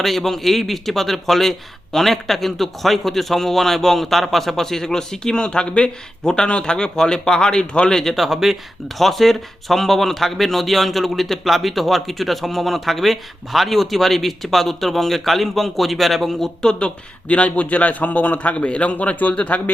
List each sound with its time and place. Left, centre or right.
0.0 s a man's voice: centre
8.1 s speech: centre
17.2 s a man's voice: left